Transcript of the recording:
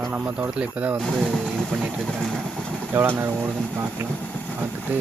நம்ம தோட்டத்தில் இப்போ தான் வந்து இது பண்ணிகிட்ருக்குறாங்க. எவ்வளோ நேரம் ஓடுதுன்னு பார்க்கலாம். பார்த்துட்டு.